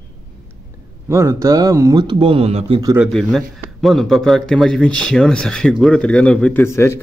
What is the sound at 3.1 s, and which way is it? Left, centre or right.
A man's voice, centre.